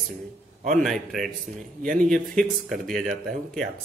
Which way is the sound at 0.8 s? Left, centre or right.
Centre.